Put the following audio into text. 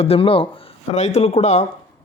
నేపథ్యంలో రైతులు కూడా.